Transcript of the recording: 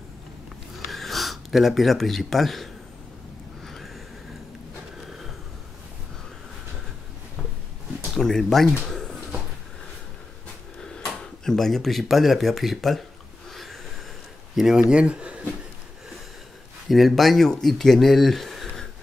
De la pieza principal. Con el baño. El baño principal de la pieza principal. Tiene bañera. Tiene el baño y tiene el